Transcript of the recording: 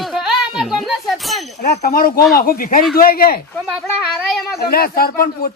હા, અમારા ગામના સરપંચ. એટલે તમારું ગોમ આખું ભિખારી જોઈ કે? પણ આપણા હારા એમાં. એટલે સરપંચ.